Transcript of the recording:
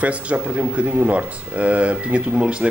Confesso que já perdi um bocadinho o norte. Tinha tudo numa lista de